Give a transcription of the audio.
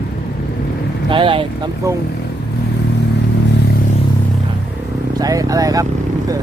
ใช้อะไรซัมซุง ใช้อะไรครับ